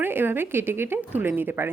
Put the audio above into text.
এভাবে কেটে কেটে তুলে নিতে পারেন।